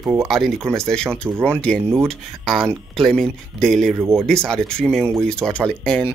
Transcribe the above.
Adding the Chrome extension to run their node and claiming daily reward. These are the three main ways to actually earn.